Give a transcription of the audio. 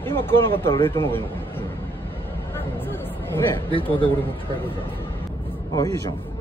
今食わなかったら冷凍の方がいいのかも。あ、そうですね。ね。冷凍で俺も使えるじゃん。あ、いいじゃん。